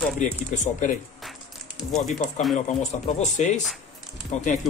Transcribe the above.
Vou abrir aqui, pessoal, peraí. Eu vou abrir para ficar melhor para mostrar para vocês. Então tem aqui